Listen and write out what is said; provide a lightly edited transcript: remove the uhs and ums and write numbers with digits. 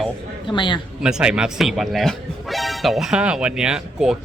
ทำไมอ่ะ มันใส่มา4 วันแล้ว แต่ว่าวันเนี้ยกลัว